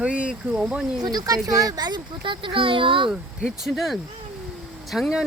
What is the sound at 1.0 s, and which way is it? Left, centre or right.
Speech, right.